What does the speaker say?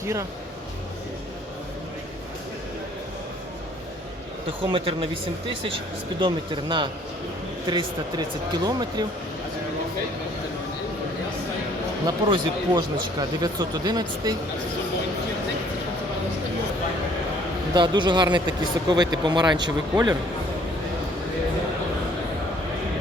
Сіра. Тахометр на 8000, спідометр на 330 км. На порозі позначка 911. Да, дуже гарний такий соковитий помаранчевий колір.